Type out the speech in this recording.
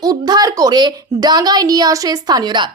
উদ্ধার করে ডাঙ্গায় নিয়ে আসে স্থানীয়রা।